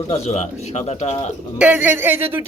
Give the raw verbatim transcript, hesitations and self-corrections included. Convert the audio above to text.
জোড়া সাদাটা। এই এই- এই যে দুইটা।